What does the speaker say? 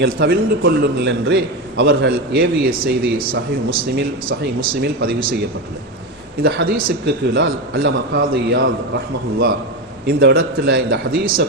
தவிர்ந்து கொள்ளுங்கள் என்று அவர்கள் ஏவிய செய்தி சஹீஹ் முஸ்லிமில் பதிவு செய்யப்பட்டுள்ளது. இந்த ஹதீஸுக்கு கீழால் அல்லாமா காதி இயாத் ரஹ்மஹுல்லா இந்த இடத்துல இந்த ஹதீஸை